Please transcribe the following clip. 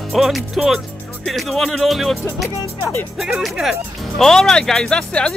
Untouched. He's the one and only Untouched. Look at this guy. Look at this guy. All right, guys, that's it. As